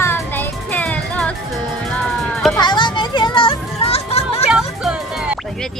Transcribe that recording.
没钱乐死了！台湾没钱乐死了，标准哎。本月。